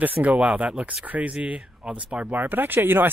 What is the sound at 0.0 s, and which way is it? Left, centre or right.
Speech, right.